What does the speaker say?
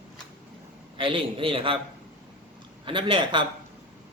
ไอลิงนี่แหละครับ อันดับแรกครับ